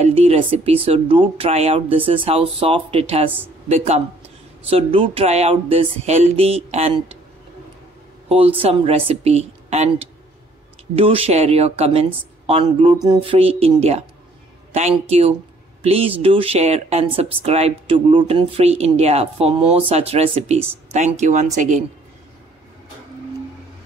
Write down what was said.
Healthy recipe, so do try out. This is how soft it has become. So do try out this healthy and wholesome recipe and do share your comments on Gluten Free India. Thank you. Please do share and subscribe to Gluten Free India for more such recipes. Thank you once again.